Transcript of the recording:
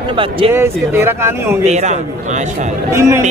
बच्चे ये इसके 13 कान ही होंगे। 13 माशाअल्लाह। 3 महीने।